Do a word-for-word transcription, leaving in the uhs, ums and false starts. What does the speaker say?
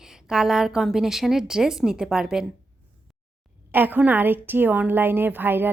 Colour কম্বিনেশনের dress নিতে পারবেন। এখন আরেকটি অনলাইনে ভাইরাল।